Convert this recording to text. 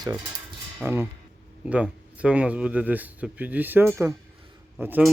А ну, да, це у нас буде десь 150, а це.